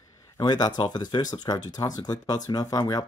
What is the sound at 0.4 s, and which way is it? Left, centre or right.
Speech, left.